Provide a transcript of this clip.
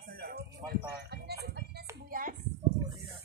Ano na sibuyas?